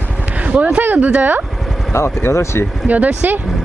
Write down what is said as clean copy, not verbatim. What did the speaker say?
오늘 퇴근 늦어요? 나 8시. 8시?